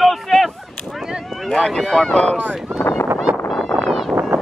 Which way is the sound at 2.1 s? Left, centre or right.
Left.